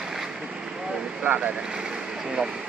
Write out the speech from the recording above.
ស្លាកដែរ។ សំណុំ។